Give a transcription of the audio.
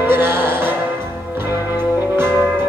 Did I?